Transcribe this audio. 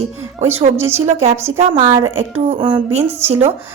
ওই সবজি ছিল ক্যাপসিকাম আর একটু বিনস ছিল।